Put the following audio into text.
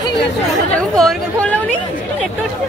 Phone ଲାଗୁନି।